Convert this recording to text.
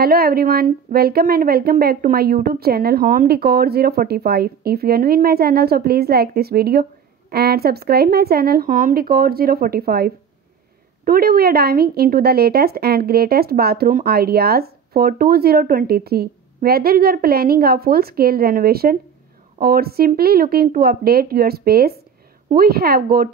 Hello everyone, welcome and welcome back to my YouTube channel Home Decor 045. If you are new in my channel, so please like this video and subscribe my channel Home Decor 045. Today we are diving into the latest and greatest bathroom ideas for 2023. Whether you are planning a full-scale renovation or simply looking to update your space, we have got